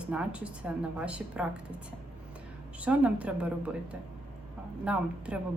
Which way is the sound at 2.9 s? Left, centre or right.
Centre.